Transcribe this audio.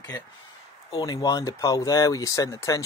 Awning winder pole there with your centre tension.